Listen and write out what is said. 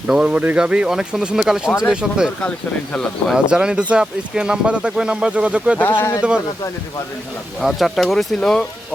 Double বডির গাভি, অনেক সুন্দর সুন্দর কালেকশন ছিল এই সপ্তাহে। কালেকশন ইনশাআল্লাহ। আর যারা নিতে চায় স্ক্রিনে নাম্বার থাকবে, নাম্বার যোগাযোগ করে দেখে শুনে নিতে পারবে। নিতে পারবে ইনশাআল্লাহ। আর চারটা করে ছিল।